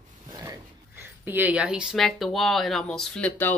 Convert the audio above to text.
All right. But yeah, y'all, he smacked the wall and almost flipped over.